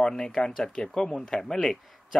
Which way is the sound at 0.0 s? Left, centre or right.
Centre.